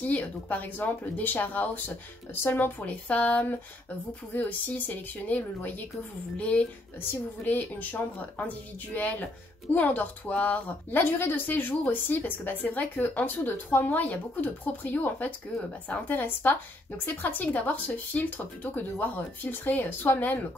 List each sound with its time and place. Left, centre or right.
0.0 s a woman's voice: left
2.9 s a woman's voice: left